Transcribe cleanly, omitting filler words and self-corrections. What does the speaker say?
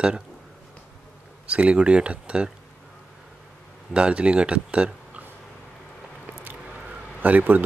Siliguri 78, Darjeeling 78, Alipur.